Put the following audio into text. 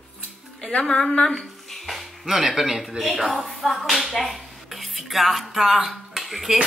E la mamma non è per niente delicata. È goffa come te. Che figata. Che